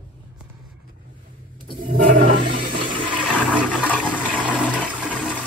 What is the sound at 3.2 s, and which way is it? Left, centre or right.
Toilet flush, centre.